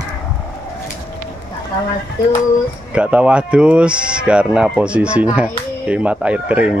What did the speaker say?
Gak tahu adus karena posisinya hemat air kering.